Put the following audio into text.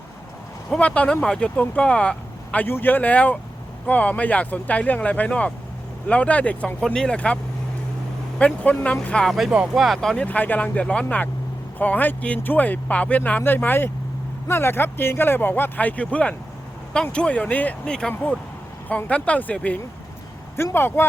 เพราะว่าตอนนั้นเหมาเจ๋อตุงก็อายุเยอะแล้ว ก็ไม่อยากสนใจเรื่องอะไรภายนอก เราได้เด็กสองคนนี้แหละครับ เป็นคนนำข่าวไปบอกว่าตอนนี้ไทยกำลังเดือดร้อนหนัก ขอให้จีนช่วยปราบเวียดนามได้ไหม นั่นแหละครับ จีนก็เลยบอกว่าไทยคือเพื่อน ต้องช่วยเดี๋ยวนี้นี่คำพูดของท่านเติ้งเสี่ยวผิง ถึงบอกว่า